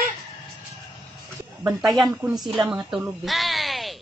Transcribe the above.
Bantayan ko ni sila mga tulog eh.